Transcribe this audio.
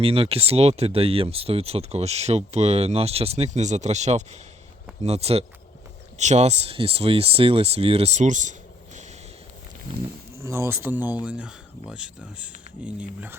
Амінокислоти даємо 100%, щоб наш часник не затрачав на це час і свої сили, свій ресурс на восстановлення. Бачите, ось іній, бляха.